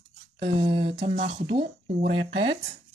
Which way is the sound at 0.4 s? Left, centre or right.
Right.